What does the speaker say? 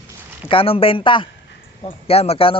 Magkano ang benta? Yan, magkano?